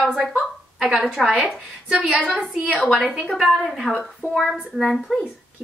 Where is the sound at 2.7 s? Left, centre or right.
Centre.